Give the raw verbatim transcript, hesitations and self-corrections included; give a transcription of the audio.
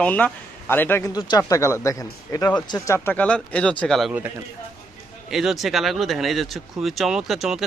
ওড়না। আর এটা কিন্তু চারটা কালার দেখেন, এটা হচ্ছে চারটা কালার। এই যে হচ্ছে কালারগুলো দেখেন, এই যে হচ্ছে কালারগুলো দেখেন, এই যে হচ্ছে খুবই চমৎকার চমৎকার।